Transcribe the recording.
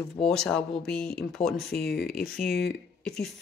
Of water will be important for you. If you